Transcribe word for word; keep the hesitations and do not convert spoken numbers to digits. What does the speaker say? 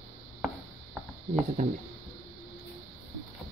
Y este también.